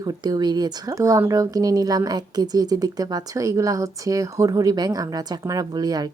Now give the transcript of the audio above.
ঘুরতেও বেরিয়েছিল। তো আমরাও কিনে নিলাম 1 কেজি। এই যে দেখতে পাচ্ছ এগুলা হচ্ছে হরহরি ব্যাং, আমরা চাকমারা বলি আর।